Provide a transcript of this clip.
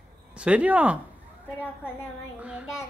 ¿En serio? Pero con la bañera.